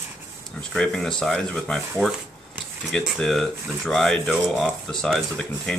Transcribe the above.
I'm scraping the sides with my fork to get the dry dough off the sides of the container.